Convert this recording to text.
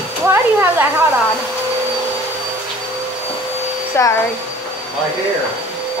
Why do you have that hat on? Sorry. My hair.